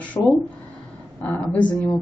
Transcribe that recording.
Шел, вы за него.